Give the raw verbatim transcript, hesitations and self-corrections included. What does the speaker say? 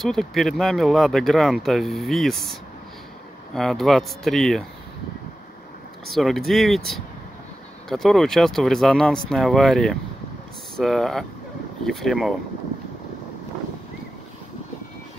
Суток перед нами Лада Гранта ВИЗ двадцать три сорок девять, который участвовал в резонансной аварии с Ефремовым.